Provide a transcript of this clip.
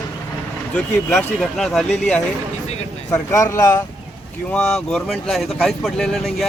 जो की ब्लास्टची घटना झालेली आहे, सरकारला किंवा गव्हर्नमेंटला हे तर काहीच पडलेलं नाही आहे.